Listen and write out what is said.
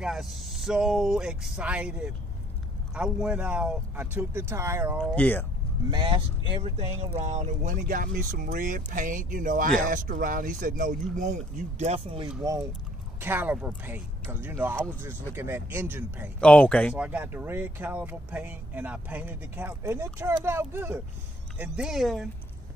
Got so excited. I went out, I took the tire off. Yeah. Masked everything around and went and got me some red paint. You know, I asked around. He said, no, you won't, you definitely won't caliper paint. Because, you know, I was just looking at engine paint. Oh, okay. So I got the red caliper paint and I painted the caliper, and it turned out good. And then